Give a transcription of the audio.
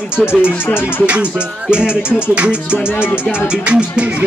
To the Scotty Palooza. You had a couple drinks by now, you gotta be loose, 'cause